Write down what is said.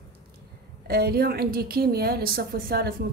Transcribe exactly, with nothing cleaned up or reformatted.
اليوم عندي كيمياء للصف الثالث.